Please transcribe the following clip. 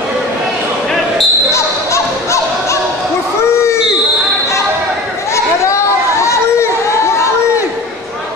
We're free! Head out! We're free! We're free!